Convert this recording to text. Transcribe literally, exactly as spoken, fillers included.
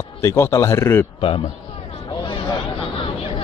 Kohta lähden ryyppäämään.